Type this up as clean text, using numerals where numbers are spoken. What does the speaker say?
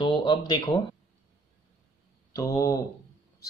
तो अब देखो, तो।